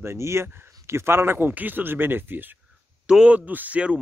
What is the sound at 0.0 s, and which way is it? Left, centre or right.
Speech, right.